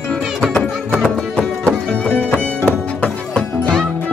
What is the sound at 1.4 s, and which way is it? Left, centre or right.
Music, centre.